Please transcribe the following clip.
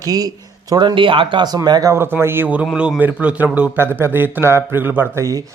చూడండి, ఆకాశం మేఘావృతం అయ్యి ఉరుములు మెరుపులు వచ్చినప్పుడు పెద్ద పెద్ద ఎత్తున పిడుగులు పడతాయి.